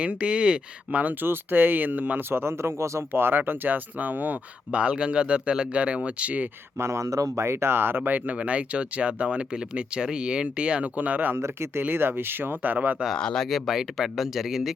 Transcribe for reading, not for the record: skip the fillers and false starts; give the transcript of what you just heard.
ఏంటి మనం చూస్తే మన స్వతంత్రం కోసం పోరాటం చేస్తున్నాము. బాల్ గంగాధర్ తిలక్ గారేమొచ్చి మనం అందరం బయట ఆరబయటన వినాయక చవితి చేద్దామని పిలుపునిచ్చారు. ఏంటి అనుకున్నారు. అందరికీ తెలియదు ఆ విషయం. తర్వాత అలాగే బయట పెట్టడం జరిగింది.